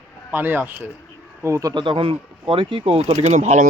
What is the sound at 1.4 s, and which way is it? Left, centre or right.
Speech, right.